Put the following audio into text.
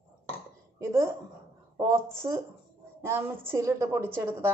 ഇത് ഓട്സ് ഞാൻ മിക്സിയിലിട്ട് പൊടിച്ചെടുത്തതാണ്.